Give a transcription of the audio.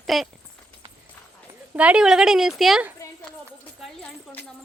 ಗಾಡಿ ಒಳಗಡೆ ನಿಲ್ಸ್ತೀಯಾ?